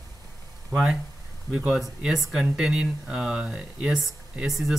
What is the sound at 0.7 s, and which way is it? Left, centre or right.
Speech, centre.